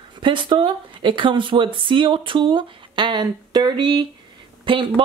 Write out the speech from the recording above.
Pistol. It comes with CO2 and 30 paintball.